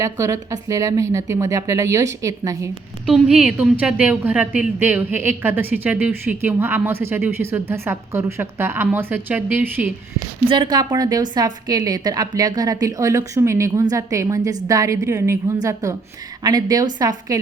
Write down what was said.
करत असलेल्या मेहनतीमध्ये आपल्याला यश येत नाही. तुम्ही तुमच्या देवघरातील देव हे एकादशीच्या दिवशी किंवा अमावस्येच्या दिवशीसुद्धा साफ करू शकता. अमावस्येच्या दिवशी जर का आपण देव साफ केले तर आपल्या घरातील अलक्ष्मी निघून जाते, म्हणजेच दारिद्र्य निघून जातं. आणि देव साफ केले.